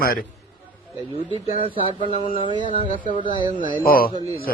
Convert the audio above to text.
மாதிரி? YouTube channel start பண்ண முன்னமே நான் கஷ்டப்பட்டு தான் இருந்தேன், இல்லைன்னு சொல்லி.